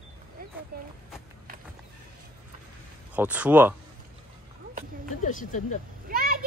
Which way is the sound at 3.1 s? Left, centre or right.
Centre.